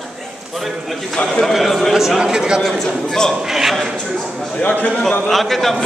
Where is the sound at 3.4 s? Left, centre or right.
Centre.